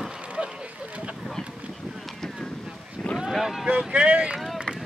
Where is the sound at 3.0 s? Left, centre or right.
Centre.